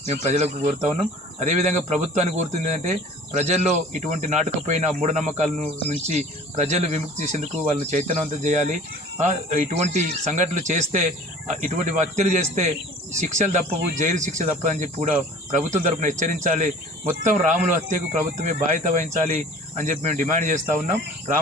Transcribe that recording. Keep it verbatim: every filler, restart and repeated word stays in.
మేము ప్రజలకు కోరుతా ఉన్నాం. అదేవిధంగా ప్రభుత్వాన్ని కోరుతుంది ఏంటంటే, ప్రజల్లో ఇటువంటి నాటుకుపోయిన మూఢనమ్మకాల నుంచి ప్రజలు విముక్తి చేసేందుకు వాళ్ళని చైతన్యవంతం చేయాలి. ఇటువంటి సంఘటనలు చేస్తే, ఇటువంటి హత్యలు చేస్తే శిక్షలు తప్పవు, జైలు శిక్ష తప్పదని చెప్పి కూడా ప్రభుత్వం తరపున హెచ్చరించాలి. మొత్తం రాములు హత్యకు ప్రభుత్వమే బాధ్యత వహించాలి అని చెప్పి మేము డిమాండ్ చేస్తూ ఉన్నాం.